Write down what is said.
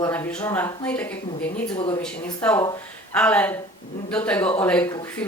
Nawilżona. No i tak jak mówię, nic złego mi się nie stało, ale do tego olejku chwilę.